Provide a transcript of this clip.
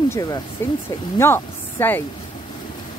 Dangerous, isn't it? Not safe.